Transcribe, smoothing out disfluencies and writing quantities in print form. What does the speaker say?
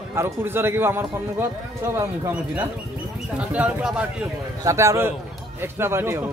আৰু সূৰ্য থাকিব আমাৰ সন্মুখত, চব আৰু মুখামুখি না, তাতে আৰু এক্সট্ৰা পাৰ্টি হ'ব।